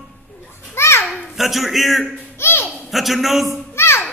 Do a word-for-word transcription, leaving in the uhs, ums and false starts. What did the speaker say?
Mouth. Touch your ear. Ear. Touch your nose. Nose.